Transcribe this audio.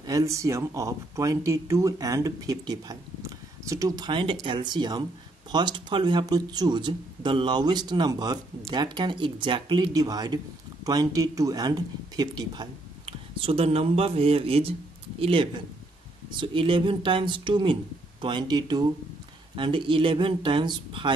LCM of 22 and 55. So to find LCM, first of all we have to choose the lowest number that can exactly divide 22 and 55. So the number here is 11. So 11 times 2 mean 22 and 11 times 5.